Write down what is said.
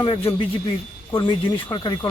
একজন বিজেপির কর্মী, যিনি সরকারি।